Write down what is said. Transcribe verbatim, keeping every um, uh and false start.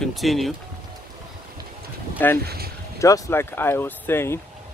Continue. And just like I was saying.